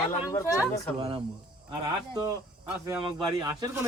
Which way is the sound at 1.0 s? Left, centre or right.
Right.